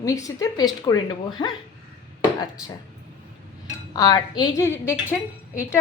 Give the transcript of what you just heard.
মিক্সিতে পেস্ট করে নেব। হ্যাঁ, আচ্ছা। আর এই যে দেখছেন, এইটা।